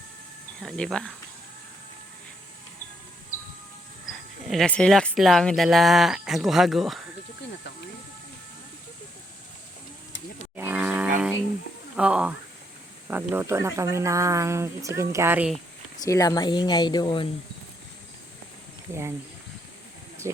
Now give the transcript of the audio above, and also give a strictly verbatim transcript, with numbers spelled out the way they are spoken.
O, di ba? Relax, relax lang, dala hago-hago. Yan. Oo. Magluto na kami ng chicken curry. Sila maingay doon. Yan.